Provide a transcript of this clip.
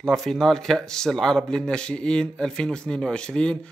La finale كأس العرب للناشئين 2022.